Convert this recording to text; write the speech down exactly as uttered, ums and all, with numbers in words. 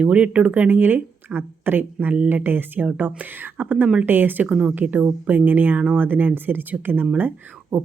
കൂടി ഇട്ട് കൊടുക്കുകയാണെങ്കിൽ അത്രയും നല്ല ടേസ്റ്റിയാവും കേട്ടോ. അപ്പം നമ്മൾ ടേസ്റ്റൊക്കെ നോക്കിയിട്ട് ഉപ്പ് എങ്ങനെയാണോ അതിനനുസരിച്ചൊക്കെ നമ്മൾ.